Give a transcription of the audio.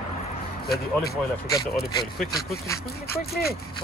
Daddy, olive oil. I forgot the olive oil. Quickly, quickly, quickly, quickly.